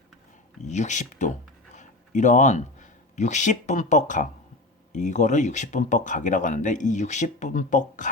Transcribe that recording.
60도 이런 60분법 각, 이거를 60분법 각이라고 하는데 이 60분법